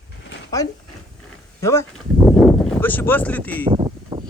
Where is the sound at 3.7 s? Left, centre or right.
Centre.